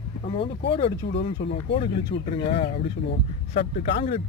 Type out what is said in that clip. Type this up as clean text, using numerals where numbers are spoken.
நம்ம வந்து கோடு அடிச்சு விடணும்னு சொல்லுவோம். கோடு கிழிச்சு விட்டுருங்க அப்படி சொல்லுவோம். சட்டு காங்கிரீட்.